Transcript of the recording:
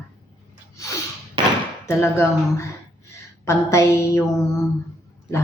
Talagang pantay yung